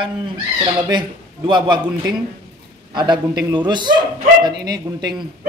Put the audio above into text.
Kurang lebih dua buah gunting, ada gunting lurus dan ini gunting.